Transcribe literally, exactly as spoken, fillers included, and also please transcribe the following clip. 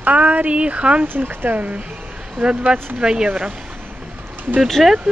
Арі Хантингтон за двадцять два євро. Бюджетно.